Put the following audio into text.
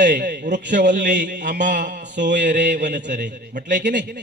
वृक्षवल्ली आम्हा सोयरे वनचरे म्हटलंय की नाही?